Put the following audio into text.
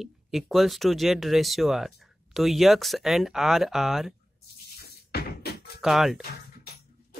Equals to Z ratio R. तो X and R are called.